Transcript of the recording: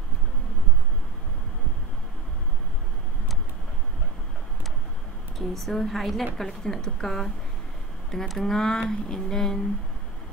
Okay, so highlight kalau kita nak tukar tengah-tengah and then.